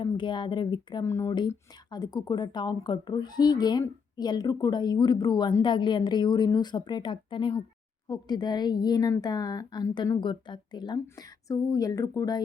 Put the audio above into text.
ಆದರೆ ವಿಕ್ರಮ್ ನೋಡಿ ಅದಕ್ಕೂ ಕೂಡ ಟಾಂಗ್ ಕೊಟ್ಟರು. ಹೀಗೆ ಎಲ್ಲರೂ ಕೂಡ ಇವರಿಬ್ಬರು ಒಂದಾಗಲಿ ಅಂದರೆ ಇವರಿನ್ನೂ ಸಪ್ರೇಟ್ ಆಗ್ತಾನೆ ಹೋಗ್ತಿದ್ದಾರೆ. ಏನಂತ ಅಂತಲೂ ಗೊತ್ತಾಗ್ತಿಲ್ಲ. ಸೊ ಎಲ್ಲರೂ ಕೂಡ.